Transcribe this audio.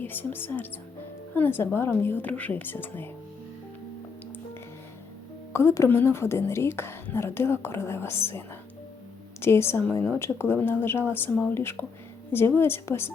Всім серцем, а незабаром й одружився з нею. Коли проминув один рік, народила королева сина. Тієї самої ночі, коли вона лежала сама у ліжку, з'явилася.